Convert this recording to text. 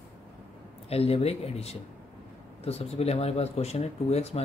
Algebraic addition. तो सबसे पहले हमारे पास क्वेश्चन है 2x।